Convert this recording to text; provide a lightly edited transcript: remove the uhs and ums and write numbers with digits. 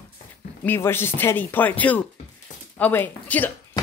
Me versus Teddy, part 2. Oh wait, Jesus.